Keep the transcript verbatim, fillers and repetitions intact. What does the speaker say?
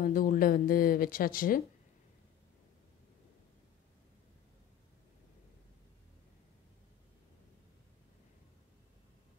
வந்து உள்ளே வந்து வச்சாச்சு.